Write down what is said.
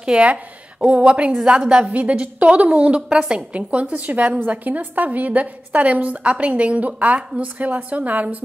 Que é o aprendizado da vida de todo mundo para sempre. Enquanto estivermos aqui nesta vida, estaremos aprendendo a nos relacionarmos.